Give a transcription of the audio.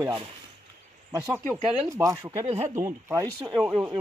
Goiaba. Mas só que eu quero ele baixo, eu quero ele redondo. Para isso eu